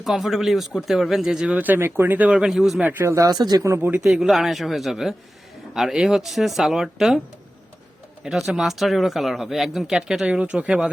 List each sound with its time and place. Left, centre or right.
0.0 s speech: centre
1.5 s speech: right
2.5 s speech: centre
3.0 s speech: right
3.8 s speech: right
4.0 s speech: centre
8.2 s speech: centre
10.2 s speech: right